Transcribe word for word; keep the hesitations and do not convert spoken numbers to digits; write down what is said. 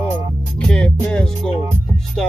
Can't pass go. Stop.